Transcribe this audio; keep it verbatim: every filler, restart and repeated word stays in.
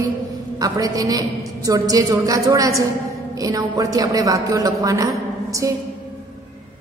આપણે તેને જે જોડકા જોડા છે એના ઉપરથી આપણે વાક્યો લખવાના છે.